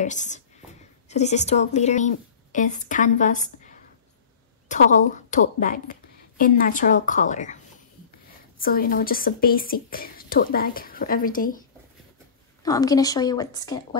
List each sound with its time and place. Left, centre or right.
0.0 s a woman's voice: left
12.6 s a woman's voice: centre